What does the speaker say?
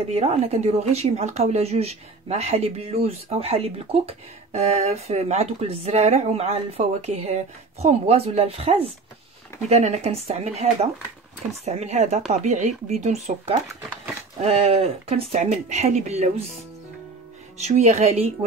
كبيرة. أنا كنديرو غير شي معلقه ولا جوج مع حليب اللوز أو حليب الكوك، مع دوك الزرارع ومع الفواكه framboise ولا ال fraise. إذا أنا كنستعمل هذا طبيعي بدون سكر. كنستعمل حليب اللوز شوية غالي.